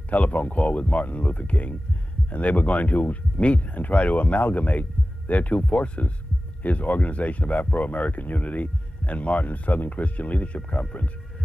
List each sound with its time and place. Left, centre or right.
0.1 s speech: left
3.3 s speech: left
6.6 s speech: left